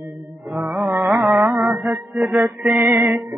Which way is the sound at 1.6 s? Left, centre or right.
Centre.